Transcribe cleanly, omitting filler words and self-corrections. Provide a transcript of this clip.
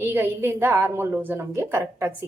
ಈಗ ಇಲ್ಲಿಂದ armhole loose ನಮಗೆ ಕರೆಕ್ಟಾಗಿ.